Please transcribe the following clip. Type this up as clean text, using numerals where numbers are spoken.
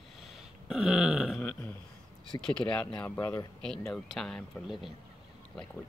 So kick it out now, brother. Ain't no time for living like we're